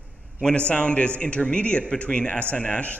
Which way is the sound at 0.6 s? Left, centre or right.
Left.